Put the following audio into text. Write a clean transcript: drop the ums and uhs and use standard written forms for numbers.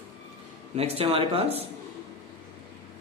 Next है हमारे पास।